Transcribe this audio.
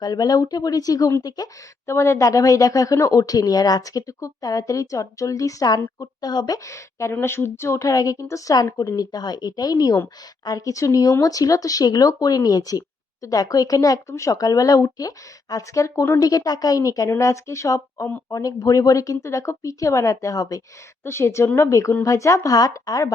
সকালবেলা উঠে পড়েছি ঘুম থেকে। তোমাদের দাদাভাই দেখো এখনও ওঠেনি। আর আজকে তো খুব তাড়াতাড়ি চটজলদি স্নান করতে হবে, কেননা সূর্য ওঠার আগে কিন্তু স্নান করে নিতে হয়, এটাই নিয়ম। আর কিছু নিয়মও ছিল, তো সেগুলোও করে নিয়েছি। তো দেখো এখানে একদম সকালবেলা উঠে আজকে আর কোনো দিকে তাকাইনি, কেননা আজকে সব অনেক ভোরে ভোরে কিন্তু দেখো পিঠে বানাতে হবে। তো সেজন্য বেগুন ভাজা, ভাত আর।